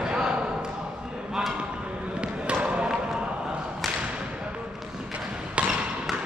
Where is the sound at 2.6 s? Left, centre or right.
Right.